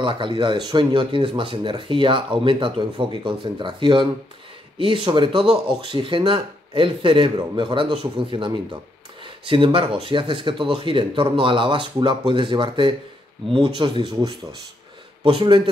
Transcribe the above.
La calidad de sueño, tienes más energía, aumenta tu enfoque y concentración y sobre todo oxigena el cerebro, mejorando su funcionamiento. Sin embargo, si haces que todo gire en torno a la báscula, puedes llevarte muchos disgustos. Posiblemente.